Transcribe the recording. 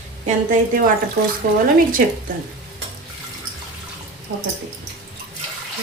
ఎంతైతే వాటర్ పోసుకోవాలో మీకు చెప్తాను. 1.